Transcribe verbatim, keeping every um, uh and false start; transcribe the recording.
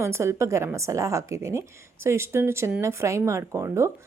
ಒಂದು ಸ್ವಲ್ಪ ಗರಂ ಮಸಾಲ ಹಾಕಿದ್ದೀನಿ. ಸೊ ಇಷ್ಟನ್ನು ಚೆನ್ನಾಗಿ ಫ್ರೈ ಮಾಡಿಕೊಂಡು.